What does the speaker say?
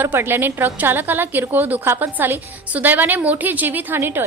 पडल्याने ट्रक चालकाला किरकोळ दुखापत झाली. सुदैवाने मोठी जीवितहानी टळली.